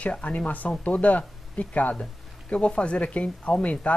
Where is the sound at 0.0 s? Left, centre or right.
Left.